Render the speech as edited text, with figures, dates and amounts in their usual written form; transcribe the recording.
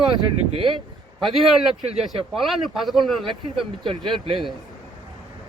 రెడ్డికి 17 లక్షలు చేసే పొలాన్ని 11.5 లక్షలు పంపించాడు, రేటు లేదు.